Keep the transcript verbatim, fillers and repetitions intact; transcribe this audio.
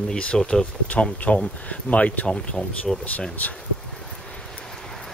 The sort of TomTom, my TomTom sort of sense.